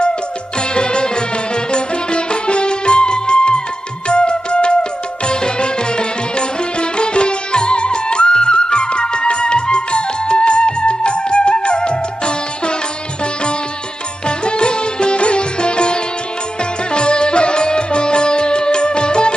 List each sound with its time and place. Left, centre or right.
0.7 s music: left
14.3 s music: left